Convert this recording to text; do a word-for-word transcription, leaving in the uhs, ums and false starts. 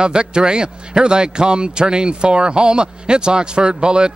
Victory. Here they come, turning for home. It's Oxford Bullet.